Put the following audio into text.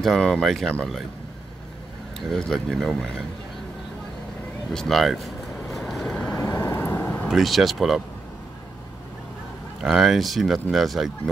Turn on my camera light. I just letting you know, man. Just live. Police just pull up. I ain't see nothing else like no.